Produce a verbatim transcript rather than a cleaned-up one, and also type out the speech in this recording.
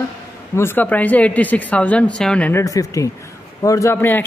उसका प्राइस है eighty six thousand seven hundred fifty. और जो अपने।